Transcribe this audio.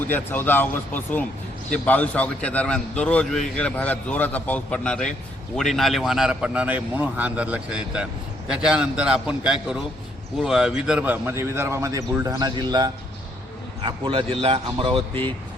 उद्या 14 ऑगस्टपासून ते 22 ऑगस्टच्या दरम्यान दररोज वेगवेगळ्या भागात जोराचा पाऊस पडणार आहे, ओढे नाले वाहणारा पडणार आहे, म्हणून हा अंदाज लक्षात यायचा. त्याच्यानंतर आपण काय करू, पूर्व विदर्भ म्हणजे विदर्भामध्ये बुलढाणा जिल्हा, अकोला जिल्हा, अमरावती,